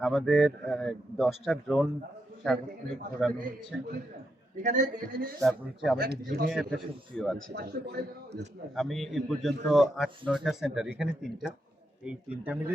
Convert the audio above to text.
আমাদের 10টা ড্রোন সার্বক্ষণিক ঘোরানো হচ্ছে। তারপর হচ্ছে আমাদের জিমে একটা সক্রিয় আছে। আমি এ পর্যন্ত 8-9টা সেন্টার, এখানে 3টা, এই 3টা মিলে।